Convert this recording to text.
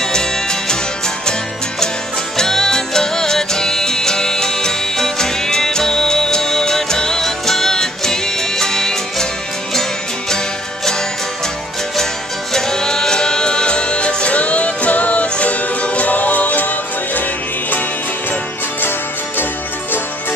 None but thee, dear Lord, none but thee. Just a closer walk with thee.